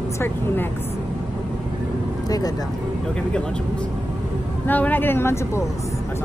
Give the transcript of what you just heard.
Turkey necks. They're good though. Yo, can we get Lunchables? No, we're not getting Lunchables.